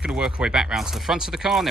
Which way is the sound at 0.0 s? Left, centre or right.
Centre.